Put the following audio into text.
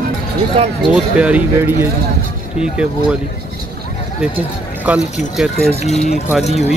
बहुत प्यारी वेड़ी है जी, ठीक है। वो वाली देखें, कल की कहते हैं जी खाली हुई।